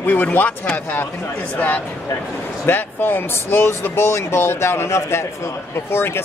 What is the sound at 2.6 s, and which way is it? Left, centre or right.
Speech, left.